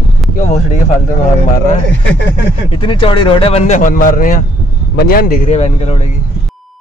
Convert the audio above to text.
क्यों भोसड़ी के फालतू में हॉर्न मार रहा है? इतनी चौड़ी रोड है, बंदे हॉर्न मार रहे हैं। बनियान दिख रही है बहन के लोड़े की।